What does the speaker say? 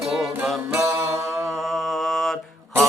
Olanlar.